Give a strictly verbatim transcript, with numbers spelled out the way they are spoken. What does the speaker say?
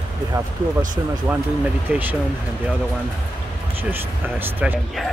We have two of our swimmers, one doing meditation and the other one just uh, stretching.